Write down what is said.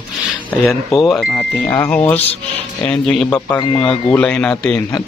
Ayan po ang ating ahos and yung iba pang mga gulay natin.